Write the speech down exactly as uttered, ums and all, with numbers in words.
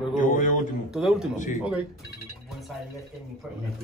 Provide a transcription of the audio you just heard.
Yo voy de último. ¿Tú de último? Sí. Ok. One side lifting, you put